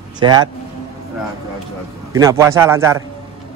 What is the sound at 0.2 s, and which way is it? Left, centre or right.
Speech, centre.